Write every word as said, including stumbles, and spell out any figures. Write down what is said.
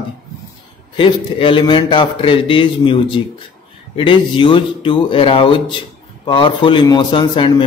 Fifth element of tragedy is music. It is used to arouse powerful emotions and.